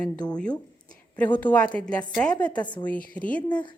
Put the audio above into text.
Рекомендую приготувати для себе та своїх рідних.